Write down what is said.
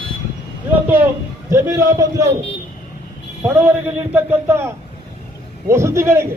ಇವತ್ತು ಜಮೀರ್ ಅಹಮದ್ ಅವರು ಬಡವರಿಗೆ ನೀಡ್ತಕ್ಕಂಥ ವಸತಿಗಳಿಗೆ.